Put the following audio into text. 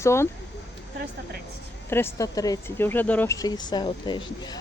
Сон? 330. 330, вже дорожче і сего тижня.